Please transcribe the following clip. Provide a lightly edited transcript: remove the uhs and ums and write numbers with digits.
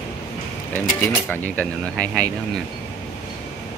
Để mình kiếm còn chương trình nào hay hay nữa không nha.